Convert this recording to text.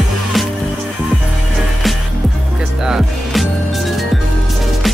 Look at that.